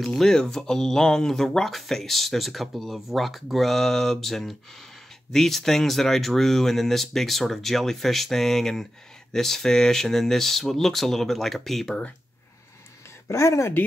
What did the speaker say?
Live along the rock face. There's a couple of rock grubs and these things that I drew, and then this big sort of jellyfish thing, and this fish, and then this what looks a little bit like a peeper. But I had an idea.